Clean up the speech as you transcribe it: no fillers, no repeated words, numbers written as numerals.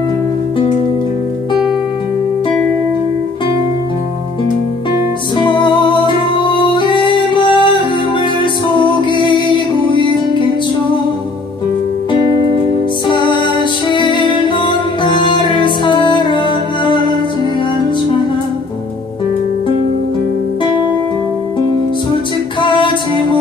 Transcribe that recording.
서로의 마음을 속이고 있겠죠. 사실 넌 나를 사랑하지 않잖아. 솔직하지.